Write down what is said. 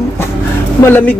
Malamig.